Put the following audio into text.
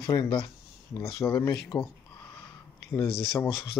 Ofrenda en la Ciudad de México. Les deseamos a ustedes.